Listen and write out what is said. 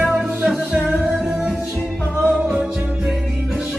小声的时候，我就对你。